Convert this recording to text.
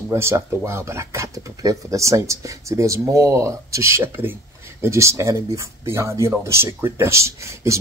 Rest after a while, but I got to prepare for the saints. See, there's more to shepherding than just standing behind, the sacred desk. It's